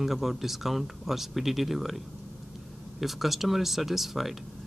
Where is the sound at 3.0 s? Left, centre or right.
Centre.